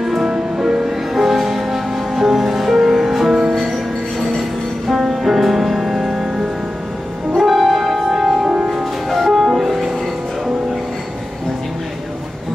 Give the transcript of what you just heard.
(no speech)